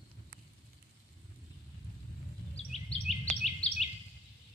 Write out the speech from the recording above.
(no speech)